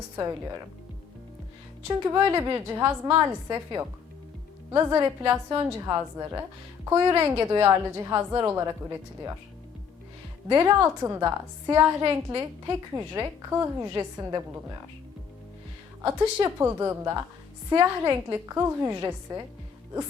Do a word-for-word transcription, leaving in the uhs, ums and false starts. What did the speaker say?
Söylüyorum. Çünkü böyle bir cihaz maalesef yok. Lazer epilasyon cihazları koyu renge duyarlı cihazlar olarak üretiliyor. Deri altında siyah renkli tek hücre kıl hücresinde bulunuyor. Atış yapıldığında siyah renkli kıl hücresi.